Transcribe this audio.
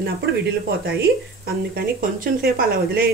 అప్పుడు విడిలిపోతాయి. అందుకని కొంచెం సేపు అలా వదిలేయండి.